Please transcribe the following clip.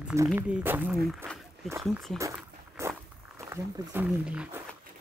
Подземелье идем. Прикиньте, идем в подземелье.